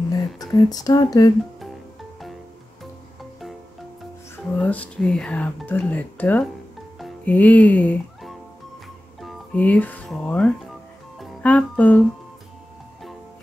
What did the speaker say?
Let's get started. First we have the letter A. A for apple.